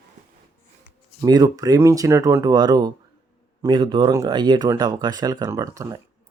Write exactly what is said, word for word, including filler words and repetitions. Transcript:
మీరు ప్రేమించినటువంటి వారు మీకు దూరంగా అయ్యేటువంటి అవకాశాలు కనబడుతున్నాయి.